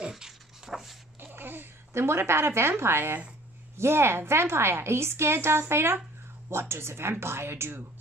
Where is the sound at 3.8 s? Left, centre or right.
Right.